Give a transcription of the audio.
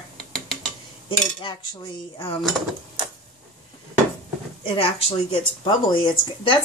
It actually gets bubbly. That's